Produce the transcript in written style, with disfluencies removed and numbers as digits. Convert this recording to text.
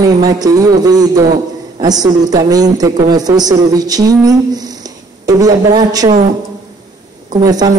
Ma che io vedo assolutamente come fossero vicini, e vi abbraccio come fanno.